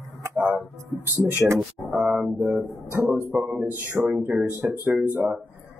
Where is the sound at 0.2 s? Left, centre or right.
Right.